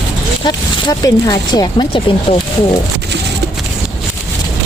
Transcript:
ถ้าเป็นผาแฉกมันจะเป็นตัวผู้